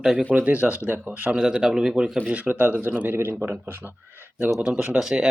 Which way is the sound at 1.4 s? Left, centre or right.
Centre.